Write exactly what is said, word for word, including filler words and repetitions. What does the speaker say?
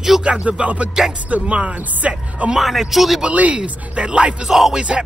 You gotta develop a gangster mindset, a mind that truly believes that life is always happening.